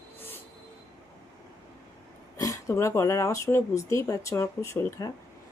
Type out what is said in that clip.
তোমরা গলার আওয়াজ শুনে বুঝতেই পারছো আমার খুব শরীর খারাপ।